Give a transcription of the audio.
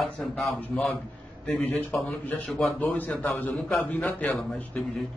Centavos, 9. Teve gente falando que já chegou a 2 centavos. Eu nunca vi na tela, mas teve gente que